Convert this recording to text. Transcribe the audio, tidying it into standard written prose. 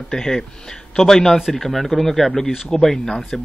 हैं। तो बाइनांस से रिकमेंड करूंगा कि आप लोग इसको बाइनांस से।